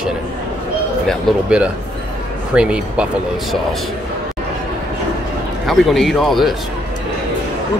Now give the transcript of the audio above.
In it. And that little bit of creamy buffalo sauce. How are we going to eat all this? We're